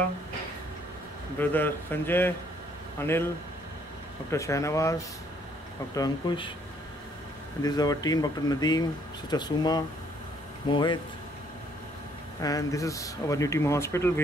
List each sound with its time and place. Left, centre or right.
1.4 s a man's voice: centre
4.3 s a man's voice: centre
7.6 s a man's voice: centre
12.4 s a man's voice: centre